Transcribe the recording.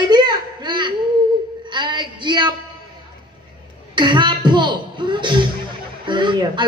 เนี่ย เหยียบคาโพ อะไรอ่ะ